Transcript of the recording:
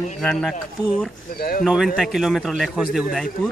Ranakpur, 90 kilómetros lejos de Udaipur.